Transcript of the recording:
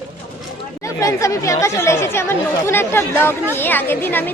Hello friends, আমি প্রিয়াঙ্কা চলে এসেছি আমার নতুন একটা ব্লগ নিয়ে। আগের দিন আমি